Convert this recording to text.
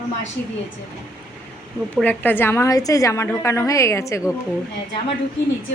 মাসি দিয়েছে। গোপুর একটা জামা হয়েছে, জামা ঢোকানো হয়ে গেছে গোপুর। হ্যাঁ, জামা ঢুকিয়ে নিচে।